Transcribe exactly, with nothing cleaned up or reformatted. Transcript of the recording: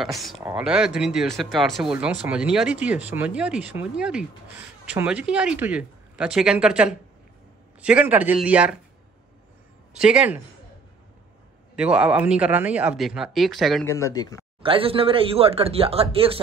साले इतनी देर से प्यार से बोल रहा हूँ, समझ नहीं आ रही तुझे, समझ नहीं आ रही, समझ नहीं आ रही, समझ नहीं आ रही तुझे। तो सेकंड कर, चल सेकंड कर जल्दी यार, सेकंड। देखो अब अब नहीं कर रहा ना ये, अब देखना एक सेकंड के अंदर देखना। गाइस इसने मेरा ईगो हर्ट कर दिया। अगर एक।